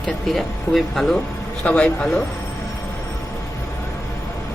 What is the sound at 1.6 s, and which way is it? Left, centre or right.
Speech, centre.